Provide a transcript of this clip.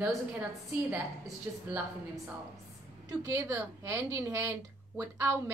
Those who cannot see that is just bluffing themselves. Together, hand in hand, with our